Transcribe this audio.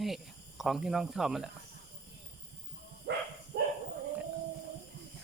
ของที่น้องชอบมันแหละ